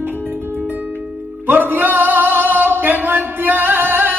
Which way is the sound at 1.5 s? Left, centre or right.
Right.